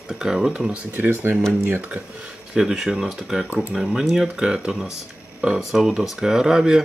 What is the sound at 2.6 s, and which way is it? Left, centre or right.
Speech, centre.